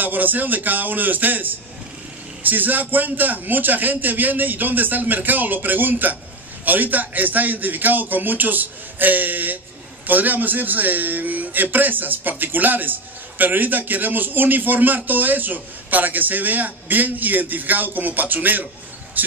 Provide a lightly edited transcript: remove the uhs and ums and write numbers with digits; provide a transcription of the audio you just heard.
Colaboración de cada uno de ustedes. Si se da cuenta, mucha gente viene y ¿dónde está el mercado? Lo pregunta. Ahorita está identificado con muchos, podríamos decir, empresas particulares, pero ahorita queremos uniformar todo eso para que se vea bien identificado como Patsunero. Si